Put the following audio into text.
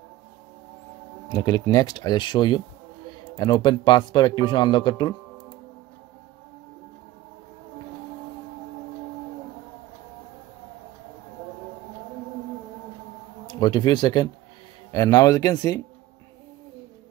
Now click next. I just show you, and open PassFab Activation Unlocker tool. Wait a few seconds, and now as you can see,